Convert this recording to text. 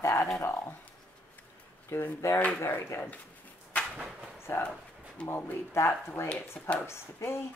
Bad at all. Doing very, very good. So we'll leave that the way it's supposed to be.